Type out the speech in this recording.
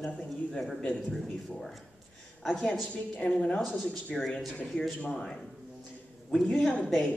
Nothing you've ever been through before. I can't speak to anyone else's experience, but here's mine. When you have a baby,